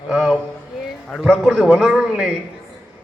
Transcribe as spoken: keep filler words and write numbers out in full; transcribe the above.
ప్రకృతి వనరుల్ని.